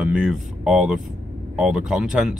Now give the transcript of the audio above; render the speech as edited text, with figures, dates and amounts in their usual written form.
Move all the content.